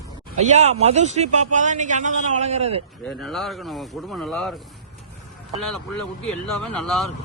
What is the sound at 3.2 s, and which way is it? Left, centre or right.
Speech, centre.